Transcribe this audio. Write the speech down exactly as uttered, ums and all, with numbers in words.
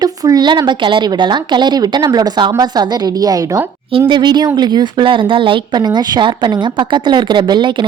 ஃபுல்லாக நம்ம கிளறி விடலாம். கிளறி விட்டால் நம்மளோட சாம்பார் சாதம் ரெடி ஆகிடும். இந்த வீடியோ உங்களுக்கு யூஸ்ஃபுல்லாக இருந்தால் லைக் பண்ணுங்கள், ஷேர் பண்ணுங்கள், பக்கத்தில் இருக்கிற பெல் ஐக்கனை.